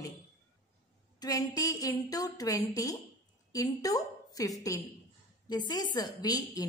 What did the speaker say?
20 into 20 into 15. This is V in.